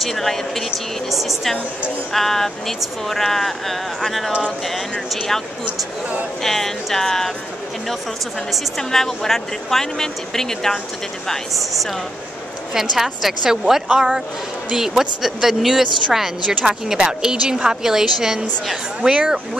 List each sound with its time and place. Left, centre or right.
0.0 s a woman's voice: centre
5.7 s speech: right
6.4 s a woman's voice: centre
8.5 s a woman's voice: centre
12.7 s a woman's voice: centre
18.9 s speech: right